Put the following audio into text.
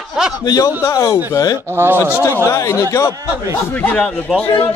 Now you hold that over and stick that in your gob. Swig it out the bottle.